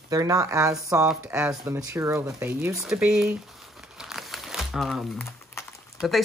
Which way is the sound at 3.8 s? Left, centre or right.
Centre.